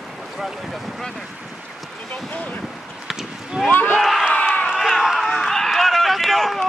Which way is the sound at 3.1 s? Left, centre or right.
Centre.